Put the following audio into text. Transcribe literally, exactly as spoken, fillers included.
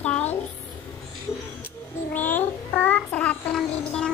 Guys. Beware po sa lahat po ng bibili ng